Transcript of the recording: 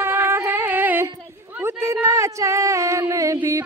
है, उतना चैन भी।